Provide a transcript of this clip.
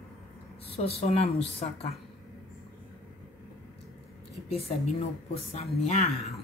Soso na mosaka epesa bino posa miau.